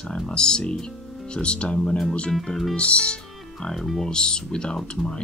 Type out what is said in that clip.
I must say. First time when I was in Paris, I was without my